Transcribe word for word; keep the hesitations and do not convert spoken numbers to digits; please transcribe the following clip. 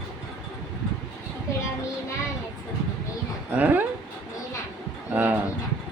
ఇక్కడ మీనా అని వచ్చింది, మీనా. ఆ? మీనా. ఆ. మీనా.